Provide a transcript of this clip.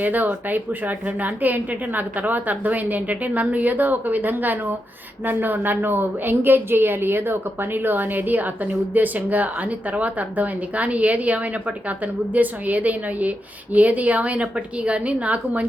ఏదో type short hand అంటే ఏంటంటే, నాకు తర్వాత అర్థమైంది ఏంటంటే, నన్ను ఏదో ఒక విధంగాను నన్ను ఎంగేజ్ చేయాలి ఏదో ఒక పనిలో అనేది అతని ఉద్దేశంగా అని తర్వాత అర్థమైంది. కానీ ఏది ఏమైనప్పటికీ అతని ఉద్దేశం ఏది ఏమైనప్పటికీ కానీ నాకు మంచి.